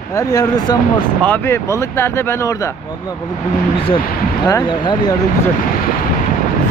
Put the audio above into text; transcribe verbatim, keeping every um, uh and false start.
Her yerde sen varsın. Abi balık nerede, ben orada. Vallahi balık bugün güzel. Her, yer, her yerde güzel.